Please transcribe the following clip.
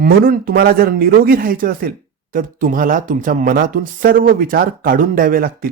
म्हणून तुम्हाला जर निरोगी राहायचं असेल तर तुम्हाला तुमच्या मनातून सर्व विचार काढून द्यावे लागतील.